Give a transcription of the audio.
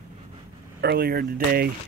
Earlier today,